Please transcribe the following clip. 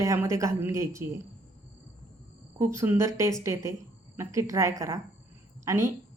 ह्यामध्ये घालून घ्यायची आहे. खूप सुंदर टेस्ट येते, नक्की ट्राय करा. आणि